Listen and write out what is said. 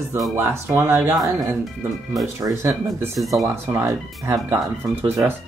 This is the last one I've gotten and the most recent, but this is the last one I have gotten from Toys R Us.